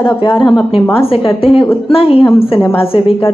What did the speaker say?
ज़्यादा प्यार हम अपनी माँ से करते हैं, उतना ही हम सिनेमा से भी करते।